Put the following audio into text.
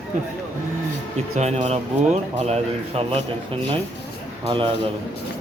কিচ্ছু হয়নি আমার আব্বুর, ভালো হয়ে যাবে ইনশাল্লাহ, টেনশন নাই, ভালো হয়ে যাবে।